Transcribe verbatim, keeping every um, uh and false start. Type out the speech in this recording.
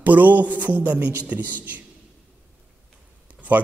Profundamente triste.